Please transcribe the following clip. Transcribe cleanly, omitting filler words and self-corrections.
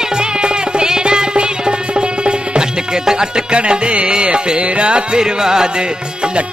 दे फेरा फिरवा दे। अटके ते अटकण दे फेरा फिरवा दे।